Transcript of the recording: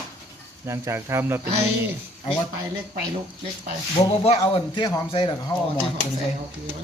หลังจากทำแล้วเป็นอย่างนี้ เอาว่า เล็กไปเล็กไปลูกเล็กไป บ่เอาอันเทหอมใส่แล้วก็เฮาเอาหม้อ ใส่ โอเค.